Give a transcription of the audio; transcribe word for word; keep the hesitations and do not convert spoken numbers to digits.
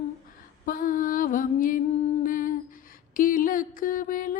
பாவம் என்ன கிழக்கு.